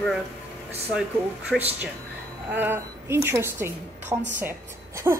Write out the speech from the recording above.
A so-called Christian. Interesting concept.